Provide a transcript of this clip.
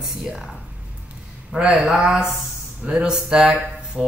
See. Alright, last little stack for.